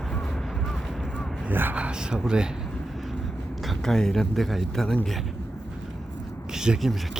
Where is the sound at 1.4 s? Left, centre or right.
Right.